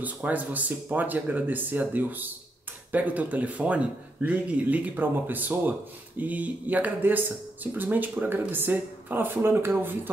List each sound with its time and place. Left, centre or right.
0.0 s speech: right